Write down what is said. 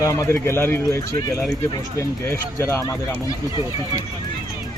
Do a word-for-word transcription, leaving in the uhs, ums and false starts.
আমাদের গ্যালারি রয়েছে, গ্যালারিতে বসবেন গেস্ট যারা আমাদের আমন্ত্রিত অতিথি।